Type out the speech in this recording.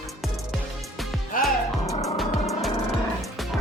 হ্যাঁ।